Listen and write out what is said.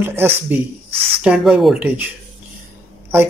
SB, standby voltage. I